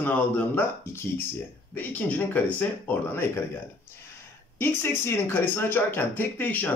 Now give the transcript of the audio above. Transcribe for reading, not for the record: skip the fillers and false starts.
Aldığımda 2xy ve ikincinin karesi oradan da y kare geldi. X eksi y'nin karesini açarken tek değişen